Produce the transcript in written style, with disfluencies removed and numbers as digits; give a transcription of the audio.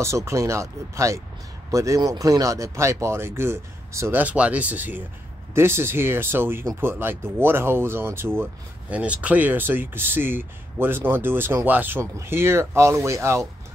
Also clean out the pipe, but they won't clean out that pipe all that good. So that's why this is here. This is here so you can put like the water hose onto it, and it's clear so you can see what it's going to do. It's going to wash from here all the way out.